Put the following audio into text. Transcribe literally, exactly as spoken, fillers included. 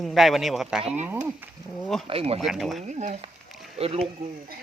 ได้วันนี้บ่ครับตาครับ โอ้ ไอ้หมอเฮ็ด หมานเถอะวะ นี่นะเออลูก